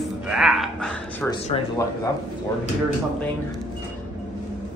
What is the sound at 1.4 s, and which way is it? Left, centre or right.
Speech, centre.